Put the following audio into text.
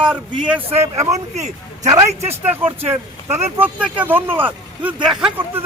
BSF, এমনকি যারাই চেষ্টা করছেন তাদের প্রত্যেককে ধন্যবাদ। কিন্তু দেখা করতে।